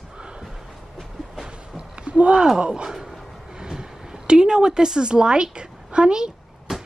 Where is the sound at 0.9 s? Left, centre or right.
Centre.